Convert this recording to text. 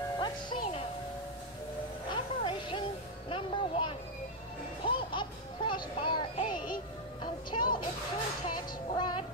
Let's see now. Operation number 1. Pull up crossbar A until it contacts rod.